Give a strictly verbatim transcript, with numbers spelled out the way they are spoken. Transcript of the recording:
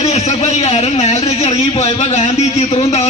S F ഐക്കാരൻ നാലരയ്ക്ക് ഇറങ്ങിപ്പോയപ്പോ Gandhi ചിത്രവും.